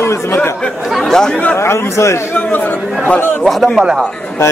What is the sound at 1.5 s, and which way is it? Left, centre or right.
Speech, left.